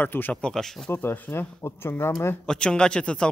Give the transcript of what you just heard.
Artusza, pokaż. No to też, nie? Odciągamy. Odciągacie to.